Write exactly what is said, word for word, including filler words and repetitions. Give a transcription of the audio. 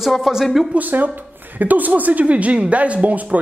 Você vai fazer mil por cento. Então, se você dividir em dez bons projetos,